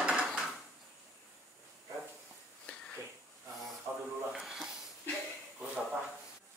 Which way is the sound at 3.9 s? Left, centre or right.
Right.